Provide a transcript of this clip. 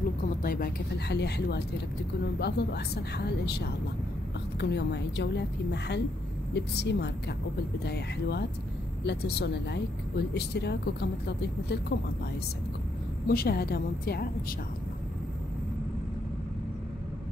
قلوبكم الطيبة، كيف الحال يا حلوات؟ يا رب تكونون بأفضل وأحسن حال إن شاء الله. أخذكم اليوم معي جولة في محل لبسي ماركة، وبالبداية حلوات لا تنسون ال like والاشتراك و comment لطيف مثلكم، الله يسعدكم. مشاهدة ممتعة إن شاء الله.